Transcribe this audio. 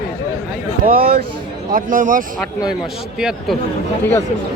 বয়স 8-9 মাস। 8-9 মাস, 73। ঠিক আছে।